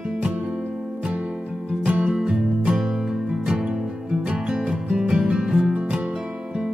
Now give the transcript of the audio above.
(no speech)